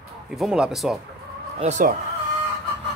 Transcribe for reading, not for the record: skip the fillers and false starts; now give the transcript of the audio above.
E vamos lá, pessoal. Olha só.